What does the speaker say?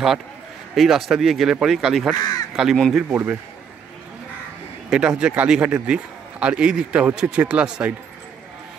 ঘাট, এই রাস্তা দিয়ে গেলে পরেই কালীঘাট কালী মন্দির পড়বে। এটা হচ্ছে কালীঘাটের দিক, আর এই দিকটা হচ্ছে চেতলার সাইড।